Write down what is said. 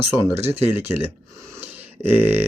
Son derece tehlikeli.